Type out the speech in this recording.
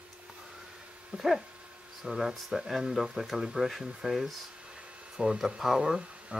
Okay, so that's the end of the calibration phase for the power.